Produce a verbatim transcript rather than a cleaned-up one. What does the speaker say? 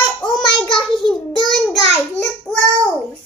Oh my God, he's doing, guys. Look close.